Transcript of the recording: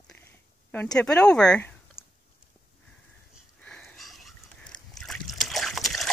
Don't tip it over.